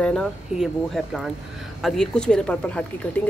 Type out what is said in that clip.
है ना, ये वो है प्लांट। और ये कुछ मेरे पर्पल हार्ट की कटिंग।